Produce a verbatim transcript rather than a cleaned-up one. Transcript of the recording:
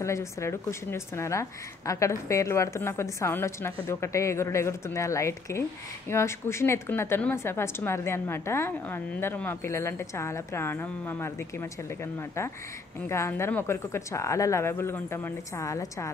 చూస్తున్నాడు. కుషన్ చూస్తున్నారా, అక్కడ పేర్లు పడుతున్న కొద్ది సౌండ్ వచ్చిన కొద్ది ఒకటే ఎగురుడు ఎగురుతుంది ఆ లైట్కి. ఇక కుషన్ ఎత్తుకున్న అతను మా ఫస్ట్ మరిది అనమాట. అందరూ మా పిల్లలంటే చాలా ప్రాణం మా మరిదికి మా చెల్లికి అనమాట. ఇంకా అందరం ఒకరికొకరు చాలా లవబుల్గా ఉంటామండి, చాలా చాలా.